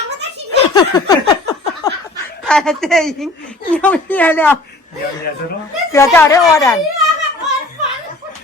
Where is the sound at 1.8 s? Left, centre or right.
Centre.